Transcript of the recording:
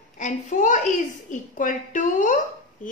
And 4 is equal to